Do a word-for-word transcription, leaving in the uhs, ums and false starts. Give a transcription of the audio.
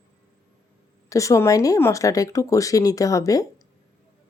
তো সময় নিয়ে মশলাটা একটু কষিয়ে নিতে হবে।